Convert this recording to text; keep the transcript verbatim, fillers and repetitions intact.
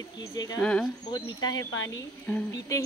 कीजिएगा, हाँ। बहुत मीठा है पानी, पीते।